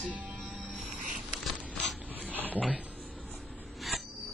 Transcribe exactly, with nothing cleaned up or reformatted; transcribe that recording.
Boy.